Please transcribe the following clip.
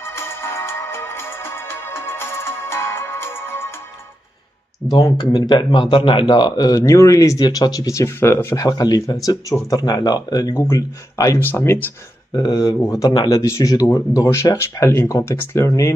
Donc من بعد ما هضرنا على new release ديال ChatGPT في الحلقة اللي فاتت، وهضرنا على ال Google I/O Summit، وهضرنا على des sujets de recherche بحال in-context learning.